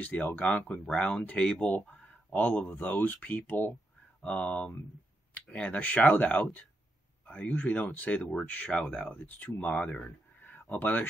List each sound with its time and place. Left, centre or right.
0.0 s speech: left